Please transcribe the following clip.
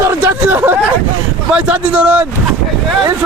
ভাই, ছাতি ধরুন।